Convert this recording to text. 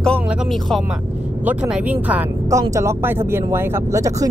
กล้องแล้วก็มีคอมอ่ะรถคันไหนวิ่งผ่านกล้องจะล็อกป้ายทะเบียนไว้ครับแล้วจะขึ้น